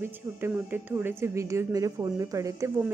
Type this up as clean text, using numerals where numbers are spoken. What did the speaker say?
छोटे मोटे थोड़े से वीडियोस मेरे फ़ोन में पड़े थे, वो।